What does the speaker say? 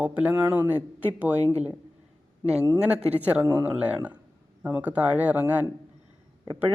ടോപ്പിലെങ്ങാനും ഒന്ന് എത്തിപ്പോയെങ്കിൽ ഇനി എങ്ങനെ തിരിച്ചിറങ്ങുമെന്നുള്ളതാണ്. നമുക്ക് താഴെ ഇറങ്ങാൻ എപ്പോഴും.